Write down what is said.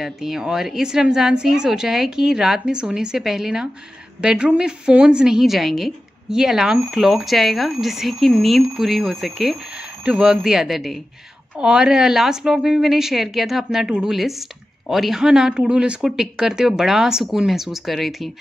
जाती हैं। और इस रमज़ान से ही सोचा है कि रात में सोने से पहले ना बेडरूम में फ़ोन्स नहीं जाएंगे, ये अलार्म क्लॉक जाएगा जिससे कि नींद पूरी हो सके to work the other day. और लास्ट व्लॉग में भी मैंने शेयर किया था अपना to do list, और यहाँ ना to do list को टिक करते हुए बड़ा सुकून महसूस कर रही थी।